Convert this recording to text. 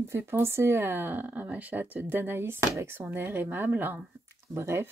Il me fait penser à ma chatte Danaïs avec son air aimable. Bref.